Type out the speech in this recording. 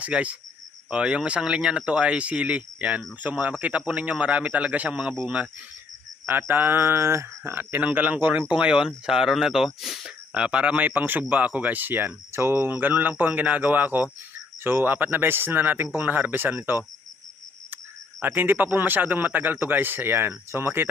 Guys. Oh, yung isang linya na to ay sili. Yan. So makita po ninyo, marami talaga siyang mga bunga. At tinanggalan ko rin po ngayon sa araw na to para may pangsugba ako, guys. Yan. So ganun lang po ang ginagawa ko. So apat na beses na natin pong naharvestan ito. At hindi pa po masyadong matagal to, guys. Ayan. So makita